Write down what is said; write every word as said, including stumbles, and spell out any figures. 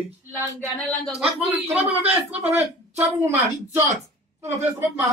Langa, na langa go kill you. Come on, come on, my face, come on, my face. Trouble woman, idiot. Come on, my face, come on, my.